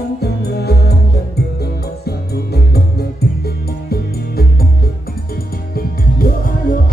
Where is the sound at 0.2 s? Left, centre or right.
Left.